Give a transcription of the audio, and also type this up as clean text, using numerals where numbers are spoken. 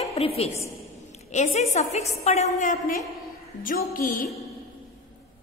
Prefix. ऐसे suffix पढ़े होंगे आपने जो कि।